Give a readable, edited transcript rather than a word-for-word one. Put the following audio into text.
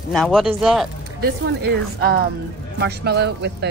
Now, what is that? This one is marshmallow with the